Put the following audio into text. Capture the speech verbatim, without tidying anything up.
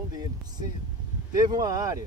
Dele. Se, teve uma área.